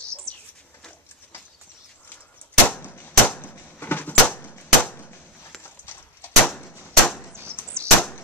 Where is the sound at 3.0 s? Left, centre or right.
Left.